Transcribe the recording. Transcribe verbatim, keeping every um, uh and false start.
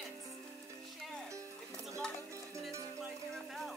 Share. If it's a lot over two minutes, you might hear a bell.